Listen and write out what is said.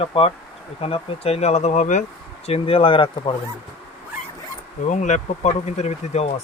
Part এখানে আপনি চাইলে আলাদাভাবে চেন দিয়ে লাগিয়ে রাখতে পারবেন এবং ল্যাপটপ পার্টও কিন্তু এর ভিতরে দেওয়া আছে।